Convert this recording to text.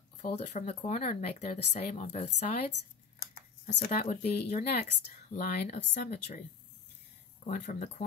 Fold it from the corner and make they're the same on both sides. And so that would be your next line of symmetry. Going from the corner.